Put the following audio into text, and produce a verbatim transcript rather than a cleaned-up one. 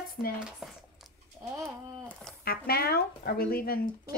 What's next? Yes. Aphmau? Are we leaving?